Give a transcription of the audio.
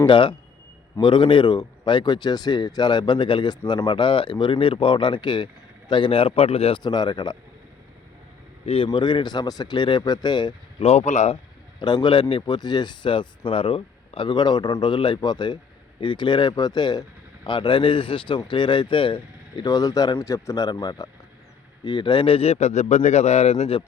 ఇంకా మురుగునీరు పైకి వచ్చేసి చాలా ఇబ్బంది కలిగిస్తుంది అనమాట. ఈ మురుగునీరు పోవడానికి తగిన ఏర్పాట్లు చేస్తున్నారు ఇక్కడ. ఈ మురుగునీటి సమస్య క్లియర్ అయిపోతే లోపల రంగులన్నీ పూర్తి చేసి చేస్తున్నారు. అవి కూడా 1-2 రోజుల్లో అయిపోతాయి. ఇది క్లియర్ అయిపోతే ఆ drainage system clear అయితే ఇటు వదులుతారని చెప్తున్నారనమాట. ఈ డ్రైనేజీ పెద్ద ఇబ్బందిగా తయారైందని చెప్తున్నారు.